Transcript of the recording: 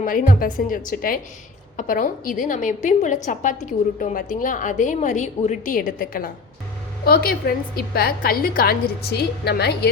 மாதிரி நான் பிசைஞ்சு வச்சுட்டேன். அப்புறம் இது நம்ம எப்பயும் போல் சப்பாத்திக்கு உருட்டோம் பார்த்தீங்களா, அதே மாதிரி உருட்டி எடுத்துக்கலாம். ஓகே ஃப்ரெண்ட்ஸ், இப்போ கல் காஞ்சிருச்சு. நம்ம